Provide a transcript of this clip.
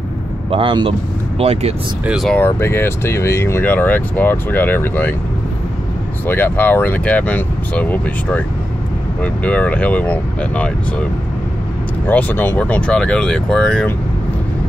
Behind the blankets is our big ass TV, and we got our Xbox, we got everything. So they got power in the cabin, so we'll be straight. We'll do whatever the hell we want at night. So we're gonna try to go to the aquarium.